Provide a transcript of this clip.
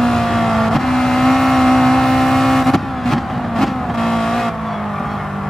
(no speech)